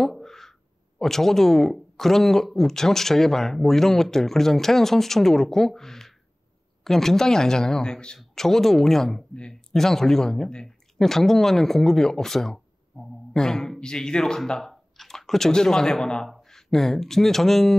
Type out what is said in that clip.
적어도 그런 거, 재건축 재개발 뭐 이런 것들, 그리고 태릉 선수촌도 그렇고 그냥 빈 땅이 아니잖아요. 네, 그렇죠. 적어도 5년 이상 걸리거든요. 네. 당분간은 공급이 없어요. 그럼 이제 이대로 간다. 그렇죠. 이대로 간다. 심화되거나. 네. 근데 저는.